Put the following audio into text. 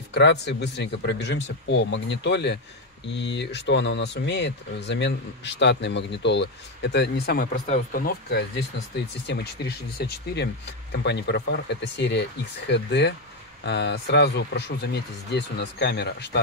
Вкратце, быстренько пробежимся по магнитоле и что она у нас умеет взамен штатной магнитолы. Это не самая простая установка. Здесь у нас стоит система 464 компании PRFR. Это серия XHD. Сразу прошу заметить, здесь у нас камера штатная.